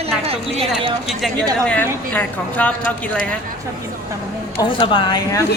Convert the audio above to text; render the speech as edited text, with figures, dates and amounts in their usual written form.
หนักตรงนี้แหละกินอย่างเดียวใช่ไหมฮะของชอบชอบกินอะไรฮะ ชอบกินตำบักหุ่ง โอ้สบายฮะ